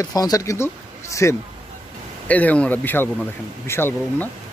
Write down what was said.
Front side কিন্তু same. এই দেখেন ওনারা বিশাল বড়, দেখেন বিশাল বড় ওড়না।